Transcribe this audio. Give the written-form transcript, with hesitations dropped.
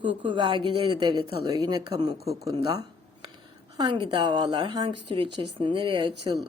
Hukuku vergileri de devlet alıyor yine kamu hukukunda. Hangi davalar hangi süre içerisinde nereye